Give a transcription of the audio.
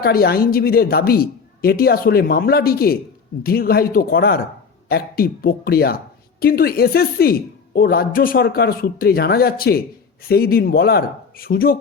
আইনজীবীদের দাবি, এটি আসলে মামলাটিকে দীর্ঘায়িত করার একটি প্রক্রিয়া। কিন্তু এসএসসি ও রাজ্য সরকার সূত্রে জানা যাচ্ছে, সেই দিন বলার সুযোগ।